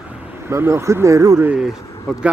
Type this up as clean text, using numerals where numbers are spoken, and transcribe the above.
Mamy ohydne rury od